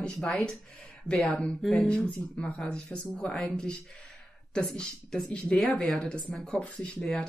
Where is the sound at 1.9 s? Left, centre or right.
Centre.